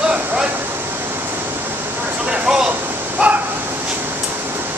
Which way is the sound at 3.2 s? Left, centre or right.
Right.